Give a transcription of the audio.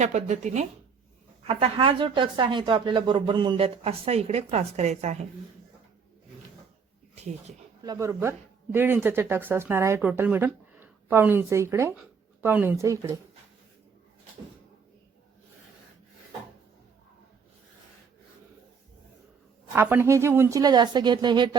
पद्धतीने आता हा जो टक्स आहे तो आपल्याला बरोबर मुंड्यात असा इकडे क्रॉस करायचा आहे. ठीक आहे, आपला बरोबर 1.5 इंचाचा टक्स असणार आहे टोटल मिळून, 0.75 इंच इकडे, 0.75 इंच इकडे. आपण हे जे उंचीला जास्त घेतलं हे.